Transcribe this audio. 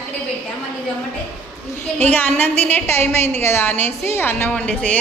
ఇక అన్నం తినే టైం అయింది కదా అనేసి అన్నం వండేసి.